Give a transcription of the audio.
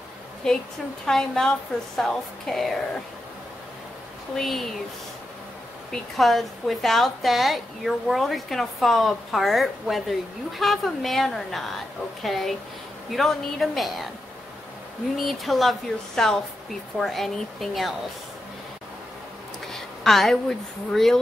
Take some time out for self-care. Please. Because without that, your world is going to fall apart whether you have a man or not, okay? You don't need a man. You need to love yourself before anything else. I would really